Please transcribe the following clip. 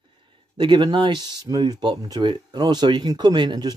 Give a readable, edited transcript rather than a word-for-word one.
They give a nice smooth bottom to it, and also you can come in and just